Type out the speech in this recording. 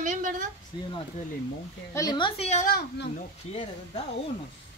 También, ¿verdad? Sí, una de limón que El limón sí ya da, ¿no? No quiere, da unos.